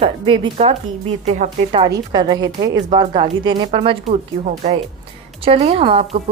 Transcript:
बेबिका की बीते हफ्ते तारीफ कर रहे थे, इस बार गाली देने पर मजबूर क्यों हो गए? चलिए हम आपको।